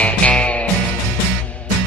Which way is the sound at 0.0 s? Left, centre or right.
Left.